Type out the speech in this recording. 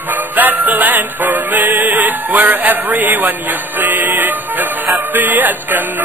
That's the land for me, where everyone you see is happy as can.